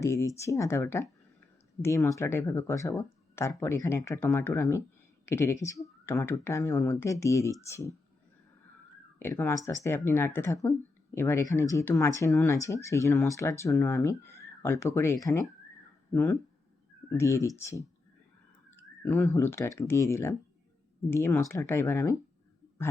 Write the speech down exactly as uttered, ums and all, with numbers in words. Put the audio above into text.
দিয়ে দিচ্ছি আদা বাটা দিয়ে মশলাটা এভাবে কষাবো। তারপর এখানে একটা টমাটোর আমি কেটে রেখেছি, টমাটোরটা আমি ওর মধ্যে দিয়ে দিচ্ছি। এরকম আস্তে আস্তে আপনি নাড়তে থাকুন। এবার এখানে যেহেতু মাছে নুন আছে, সেই জন্য মশলার জন্য আমি অল্প করে এখানে নুন দিয়ে দিচ্ছি। নুন হলুদটা আর কি দিয়ে দিলাম। দিয়ে মশলাটা এবার আমি।